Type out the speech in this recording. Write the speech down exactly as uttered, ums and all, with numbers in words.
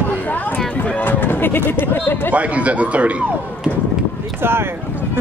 Vikings at the thirty. He's tired.